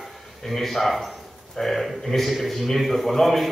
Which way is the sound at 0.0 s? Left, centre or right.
Centre.